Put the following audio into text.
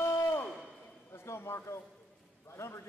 Let's go, Marco. Remember.